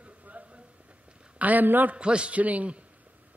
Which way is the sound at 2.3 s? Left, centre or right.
Right.